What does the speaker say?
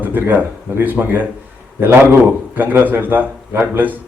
ತಿರ್ಗಾ ರೀಷ್ಮಂಗೆ ಎಲ್ಲರಿಗೂ ಕಂಗ್ರಾಟ್ಸ್ ಹೇಳ್ತಾ, ಗಾಡ್ ಬ್ಲೆಸ್.